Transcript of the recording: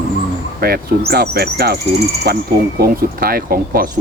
809 890 ฟันธงโค้งสุดท้ายของพ่อสุ